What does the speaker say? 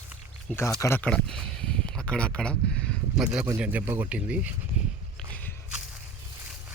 ఇంకా అక్కడక్కడ మధ్యలో కొంచెం దెబ్బ కొట్టింది.